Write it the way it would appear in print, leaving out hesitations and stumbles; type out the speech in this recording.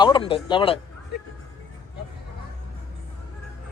അവിടെ ഉണ്ട്, അവിടെ.